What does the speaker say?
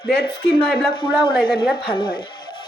Dead skin ন, এইবিলাক পূৰা ওলাই যায়, বিৰাট ভাল হয়।